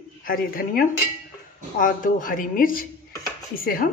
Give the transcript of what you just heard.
हरी धनिया और 2 हरी मिर्च, इसे हम।